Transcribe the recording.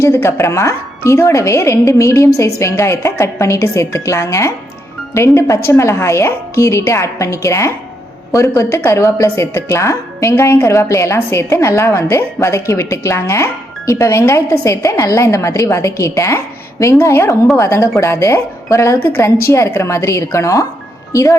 அப்புறமா இதோடவே 2 medium size வெங்காயத்தை cut பண்ணிட்டு சேர்த்துக்கலாங்க. 2 பச்சை மிளகாயை கீறிட்டு ஆட் பண்ணிக்கிறேன். ஒரு கொத்து கருவேப்பிலை சேர்த்துக்கலாம். வெங்காயம் கருவேப்பிலையெல்லாம் சேர்த்து நல்லா வந்து வதக்கி விட்டுக்கலாங்க. இப்போ வெங்காயத்தை சேர்த்து நல்லா இந்த மாதிரி வதக்கிட்டேன். வெங்காயம் ரொம்ப வதங்கக்கூடாது, ஓரளவுக்கு க்ரன்ச்சியாக இருக்கிற மாதிரி இருக்கணும். இதோட